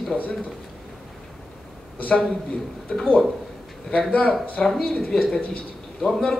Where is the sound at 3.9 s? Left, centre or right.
Left.